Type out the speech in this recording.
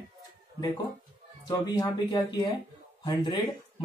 देखो तो अभी यहाँ पे क्या किया है, 100।